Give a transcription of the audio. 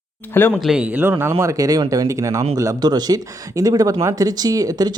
Hello மக்களே, எல்லோரும் நலமாக இருக்க இறைவன்ட்ட வேண்டிக்கிறேன். நான் உங்கள் அப்துல் ரஷீத். இந்த வீடியோ பார்த்தோம்னா திருச்சி.